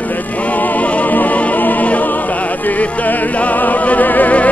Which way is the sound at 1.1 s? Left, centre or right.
Left.